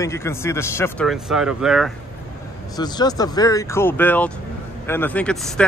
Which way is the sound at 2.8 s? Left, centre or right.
Centre.